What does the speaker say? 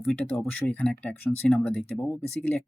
মুভিটাতে অবশ্যই এখানে একটা অ্যাকশন সিন আমরা দেখতে পাবো। বেসিক্যালি।